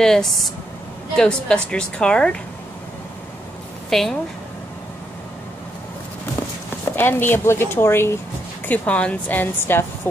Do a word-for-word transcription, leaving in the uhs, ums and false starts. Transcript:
This Ghostbusters card thing, and the obligatory coupons and stuff.